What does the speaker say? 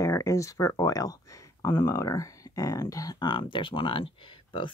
There is for oil on the motor, and there's one on both.